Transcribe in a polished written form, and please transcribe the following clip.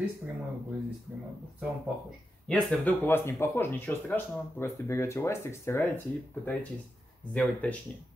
Здесь прямой угол, здесь прямой угол. В целом похож. Если вдруг у вас не похож, ничего страшного, просто берете ластик, стираете и пытаетесь сделать точнее.